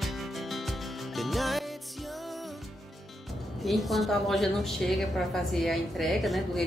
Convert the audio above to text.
The night's young. E enquanto a loja não chega para fazer a entrega, né, do